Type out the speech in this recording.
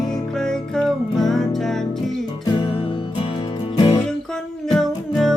ใครเข้ามาแทนที่เธอ อยู่อย่างคนเหงาเหงา